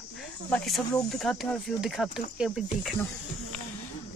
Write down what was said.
बाकी सब लोग दिखाते हैं और व्यू दिखाते हूँ, ये भी देखना।